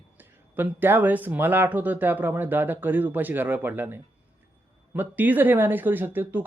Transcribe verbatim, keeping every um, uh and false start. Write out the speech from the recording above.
पण त्यावेळेस मला आठवतं त्याप्रमाणे दादा कधीच उपाशी घराबाहेर पडला नाही. मग ती जर हे मॅनेज करू शकते, तू.